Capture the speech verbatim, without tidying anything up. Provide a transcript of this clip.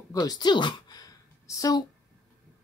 Goes too. So.